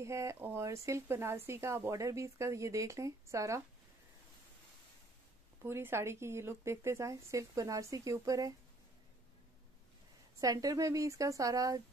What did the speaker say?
है और सिल्क बनारसी का बॉर्डर भी इसका ये देख लें सारा, पूरी साड़ी की ये लुक देखते जाएं, सिल्क बनारसी के ऊपर है। सेंटर में भी इसका सारा।